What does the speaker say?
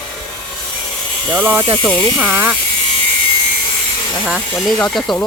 เดี๋ยวรอจะส่งลูกค้า นะคะ วันนี้เราจะส่งลูก